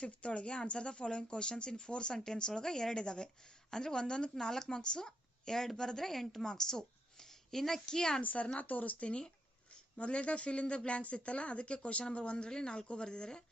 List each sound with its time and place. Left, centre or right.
0.0 s a woman's voice: left
8.2 s speech: left
9.0 s speech: left